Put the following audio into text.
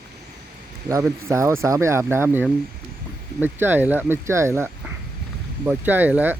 เราเป็นสาวสาวไม่อาบน้ำนี่มัน ไม่ใช่ละไม่ใช่ละ บ่ใช่ละ